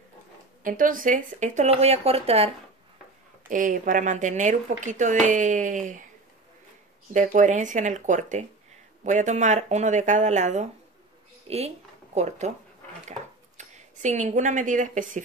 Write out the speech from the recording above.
Entonces, esto lo voy a cortar para mantener un poquito de coherencia en el corte. Voy a tomar uno de cada lado y corto acá, sin ninguna medida específica.